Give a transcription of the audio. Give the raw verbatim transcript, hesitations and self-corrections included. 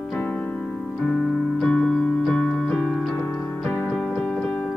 (no speech)